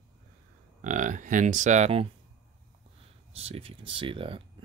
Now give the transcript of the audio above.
Hen saddle. Let's see if you can see that.